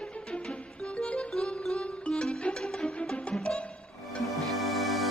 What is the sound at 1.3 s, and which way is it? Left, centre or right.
Music, centre.